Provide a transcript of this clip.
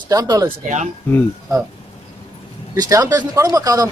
Stamp వేయలేదు sir. ఈ stamp వేసింది కూడా మాకు కాదంట.